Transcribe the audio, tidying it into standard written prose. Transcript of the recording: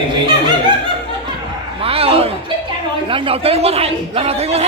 Má ơi, lần đầu tiên quá thầy, lần đầu tiên quá.